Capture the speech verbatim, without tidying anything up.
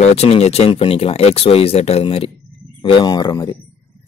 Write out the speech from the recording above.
வச்சு நீங்கள் சேஞ்ச் பண்ணிக்கலாம், X Y Z அது மாதிரி வேகமாக வர்ற மாதிரி.